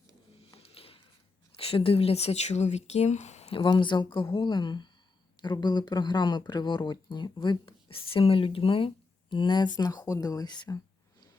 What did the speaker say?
Якщо дивляться чоловіки, вам з алкоголем робили програми приворотні, ви б з цими людьми не знаходилися.